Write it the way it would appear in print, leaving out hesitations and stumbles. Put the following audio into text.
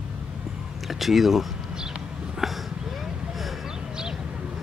Está chido.